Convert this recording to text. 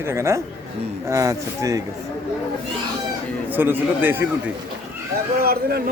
টাকা না? আচ্ছা ঠিক আছে। ছোট ছোট দেশি পুঁটি।